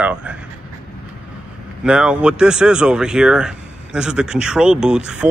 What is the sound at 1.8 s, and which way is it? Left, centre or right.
Speech, centre.